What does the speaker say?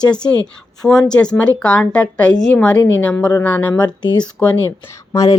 చేసి ఫోన్ చేసి మరి కాంటాక్ట్ అయ్యి మరి నీ నెంబరు నా నెంబర్ తీసుకొని మరి.